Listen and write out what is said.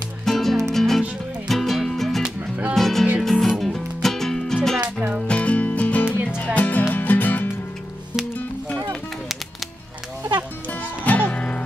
My favorite chick in the whole world. Tobacco. Indian tobacco. Oh, okay. Right on one of those.